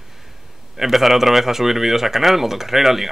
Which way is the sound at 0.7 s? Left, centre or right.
Centre.